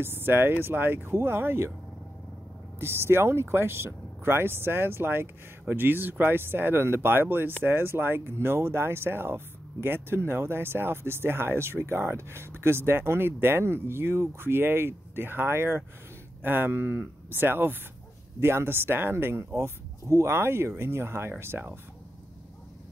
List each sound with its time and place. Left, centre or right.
0.0 s speech: right
2.8 s speech: right